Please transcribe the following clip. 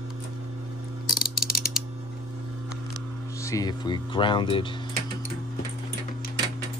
See if we grounded.